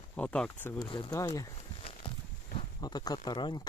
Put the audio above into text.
Отак це виглядає. Отака таранька.